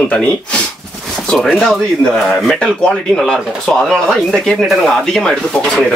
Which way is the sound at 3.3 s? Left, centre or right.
Centre.